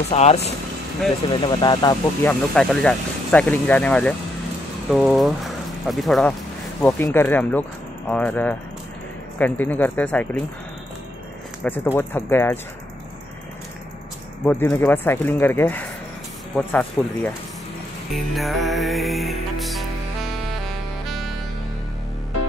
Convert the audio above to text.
Arch, जैसे मैंने बताया था आपको कि हम लोग साइकिलिंग जाने वाले हैं, तो अभी थोड़ा वॉकिंग कर रहे हैं हम लोग और कंटिन्यू करते हैं साइकिलिंग। वैसे तो बहुत थक गए आज, बहुत दिनों के बाद साइकिलिंग करके बहुत सांस फूल रही है।